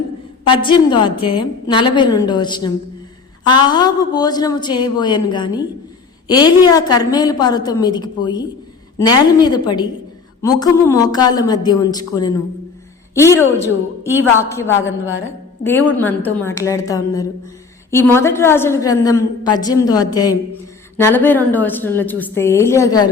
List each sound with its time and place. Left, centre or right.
0.4 s a woman's voice: centre